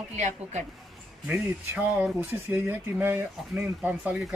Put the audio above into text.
के लिए आपको करना। मेरी इच्छा और कोशिश यही है कि मैं अपने इन 5 साल के।